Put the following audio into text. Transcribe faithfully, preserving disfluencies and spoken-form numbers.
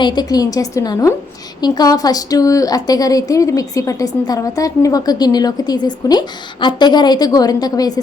అయితే క్లీన్ చేస్తున్నాను. ఇంకా ఫస్ట్ అత్తయ్యగారు అయితే ఇది మిక్సీ పట్టేసిన తర్వాత వాటిని ఒక గిన్నెలోకి తీసేసుకుని అత్తయ్యగారు అయితే గోరింతకు వేసి.